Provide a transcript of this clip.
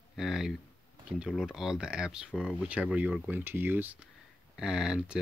You can download all the apps for whichever you are going to use. And